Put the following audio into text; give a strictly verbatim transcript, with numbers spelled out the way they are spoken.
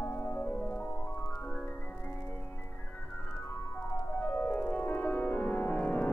(no speech)